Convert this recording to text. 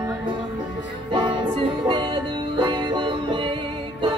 And together we will make.